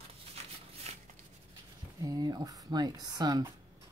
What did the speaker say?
Of my son.